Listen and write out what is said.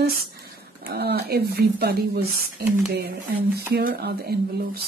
Everybody was in there, and here are the envelopes.